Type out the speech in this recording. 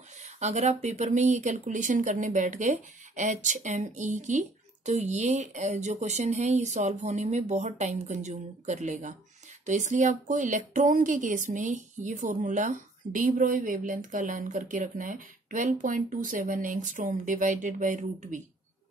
अगर आप पेपर में ये कैलकुलेशन करने बैठ गए HME की, तो ये जो क्वेश्चन है ये सॉल्व होने में बहुत टाइम कंज्यूम कर लेगा। तो इसलिए आपको इलेक्ट्रॉन के केस में ये formula de Broglie wavelength का लर्न करके रखना है, 12.27 angstrom divided by root v।